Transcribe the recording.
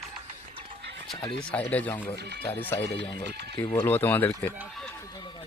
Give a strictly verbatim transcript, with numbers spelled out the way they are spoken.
চারি সাইডে জঙ্গল, চারি সাইডে জঙ্গল, কি বলবো তোমাদেরকে।